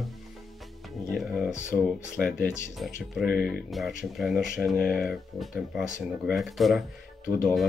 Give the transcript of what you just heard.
Su sledeći. Znači, prvi način prenošenja je putem pasivnog vektora. Tu dolazi